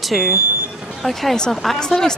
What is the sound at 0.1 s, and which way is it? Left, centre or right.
Speech, centre.